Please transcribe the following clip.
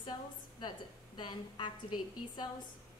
Cells that then activate B cells.